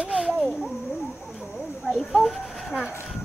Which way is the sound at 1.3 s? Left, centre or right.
Centre.